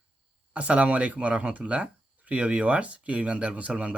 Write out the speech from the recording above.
আসসালামু আলাইকুম রহমতুল্লাহ। প্রিয় ভিউয়ার্স, প্রিয় ইমানদার মুসলমান।